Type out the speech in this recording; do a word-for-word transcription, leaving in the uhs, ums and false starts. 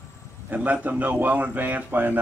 And let them know well in advance by